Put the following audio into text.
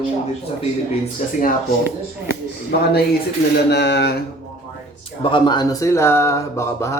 Dito sa Philippines kasi nga po, baka naiisip nila na baka maano sila, baka baha.